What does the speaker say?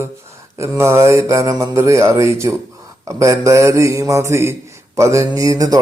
എന്നതായി ധനമന്ത്രി അറിയിച്ചു. അപ്പം എന്തായാലും ഈ മാസം 15-ന്.